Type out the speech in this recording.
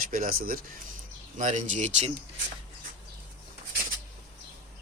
Belasıdır. Narenciye için.